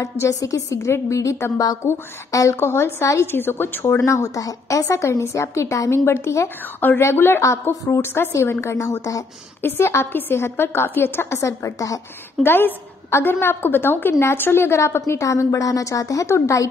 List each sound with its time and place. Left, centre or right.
0.0 s a woman's voice: left
2.3 s a woman's voice: left
3.8 s a woman's voice: left
9.6 s a woman's voice: left
12.4 s a woman's voice: left